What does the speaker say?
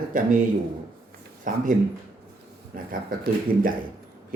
จะมีอยู่3พิมพ์ นะครับก็คือพิมพ์ใหญ่